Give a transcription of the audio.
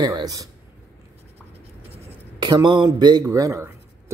Anyways, come on, big winner.